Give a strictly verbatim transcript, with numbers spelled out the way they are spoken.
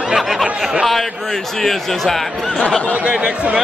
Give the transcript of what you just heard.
I agree, she is just hot.